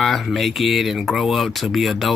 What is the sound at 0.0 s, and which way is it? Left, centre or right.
Speech, centre.